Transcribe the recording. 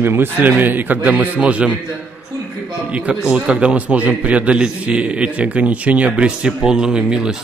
Мыслями, и когда мы сможем преодолеть все эти ограничения, обрести полную милость.